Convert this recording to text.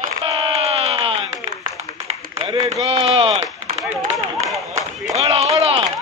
Very good. ಓಡ ಓಡ.